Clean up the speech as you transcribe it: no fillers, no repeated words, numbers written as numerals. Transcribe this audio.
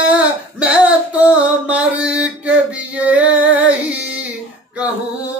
मैं तो मर के भी यही कहूँ।